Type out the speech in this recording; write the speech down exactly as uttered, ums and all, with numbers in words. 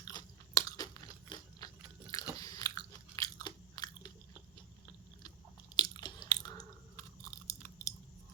(no speech)